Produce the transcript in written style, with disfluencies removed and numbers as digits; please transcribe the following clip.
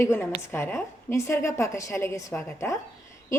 ಎಲ್ರಿಗೂ ನಮಸ್ಕಾರ. ನಿಸರ್ಗ ಪಾಕಶಾಲೆಗೆ ಸ್ವಾಗತ.